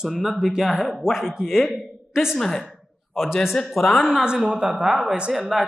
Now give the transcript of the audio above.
सुन्नत भी क्या है? वही की एक किस्म है। और जैसे कुरान नाजिल होता था वैसे अल्लाह।